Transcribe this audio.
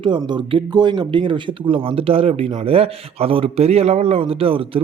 அந்த ஒரு get going அப்படிங்கிற விஷயத்துக்குள்ளே வந்துட்டார் அப்படின்னாலே அதை ஒரு பெரிய லெவலில் வந்துட்டு அவர்.